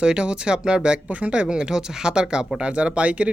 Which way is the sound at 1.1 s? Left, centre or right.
Right.